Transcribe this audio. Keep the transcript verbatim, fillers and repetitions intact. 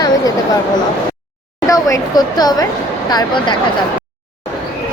আমি যেতে পারবো না। ওয়েট করতে হবে, তারপর দেখা যাবে।